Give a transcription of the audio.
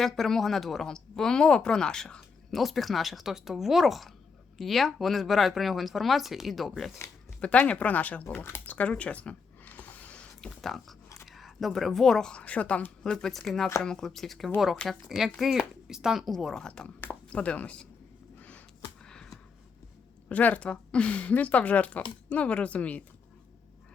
Як перемога над ворогом. Мова про наших. Успіх наших. Тобто ворог є, вони збирають про нього інформацію і доблять. Питання про наших було, скажу чесно. Так. Добре, ворог, що там? Липецький напрямок, Липцівський. Ворог. Який стан у ворога там? Подивимось. Жертва. Він там жертва. Ну, ви розумієте.